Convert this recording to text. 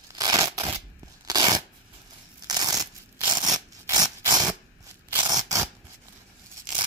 (no speech)